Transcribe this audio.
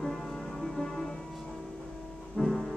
(no speech)